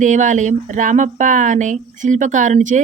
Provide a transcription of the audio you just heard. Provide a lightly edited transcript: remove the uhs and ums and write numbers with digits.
దేవాలయం రామప్ప అనే శిల్పకారునిచే.